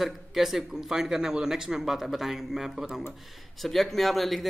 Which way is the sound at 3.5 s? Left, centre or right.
Centre.